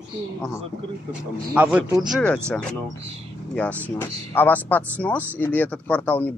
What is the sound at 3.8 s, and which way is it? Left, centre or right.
Speech, centre.